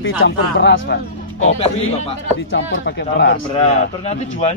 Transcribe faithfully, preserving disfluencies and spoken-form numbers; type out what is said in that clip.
Kopi campur beras, Pak. Kopi Bapak. Dicampur pakai beras. Campur beras. Ternyata jualnya.